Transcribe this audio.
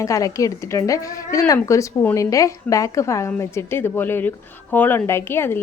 കലക്കി എടുത്തിട്ടുണ്ട്. ഇത് നമുക്കൊരു സ്പൂണിന്റെ ബാക്ക് ഭാഗം വെച്ചിട്ട് ഇതുപോലെ ഒരു ഹോളുണ്ടാക്കി അതിൽ.